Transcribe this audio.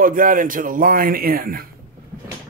Plug that into the line in.